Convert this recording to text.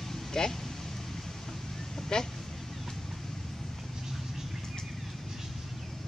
កែកែ។